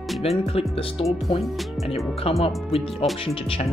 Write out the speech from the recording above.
You then click the store point and it will come up with the option to change.